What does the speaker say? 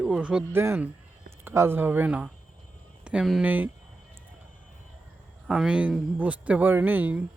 ওষুধ দেন কাজ হবে না। তেমনি আমি বুঝতে পারিনি।